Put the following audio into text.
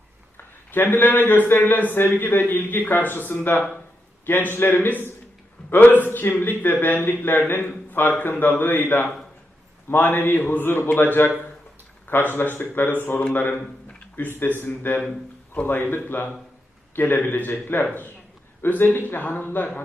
Kendilerine gösterilen sevgi ve ilgi karşısında gençlerimiz öz kimlik ve benliklerinin farkındalığıyla manevi huzur bulacak, karşılaştıkları sorunların üstesinden kolaylıkla gelebileceklerdir. Özellikle hanımlar.